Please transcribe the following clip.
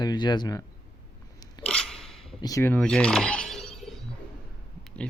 Atabileceğiz mi? 2000 UC ile.